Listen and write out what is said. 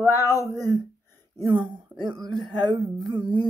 Loud, and, you know, it was hard for me.